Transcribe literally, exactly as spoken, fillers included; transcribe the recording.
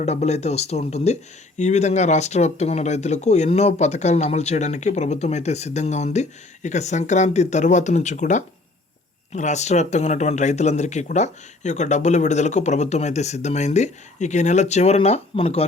డబ్బులు అయితే వస్తూ ఉంటుంది. ఈ విధంగా రాష్ట్ర వ్యాప్తంగా ఉన్న రైతులకు ఎన్నో పథకాలను అమలు చేయడానికి ప్రభుత్వం అయితే సిద్ధంగా ఉంది. ఇక సంక్రాంతి తరువాత నుంచి కూడా రాష్ట్ర వ్యాప్తంగా ఉన్నటువంటి రైతులందరికీ కూడా ఈ యొక్క డబ్బుల విడుదలకు ప్రభుత్వం అయితే సిద్ధమైంది. ఇక ఈ నెల చివరన మనకు.